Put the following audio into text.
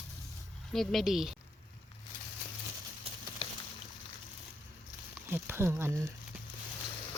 มีดไม่ดี เห็ดเผิ่งอัน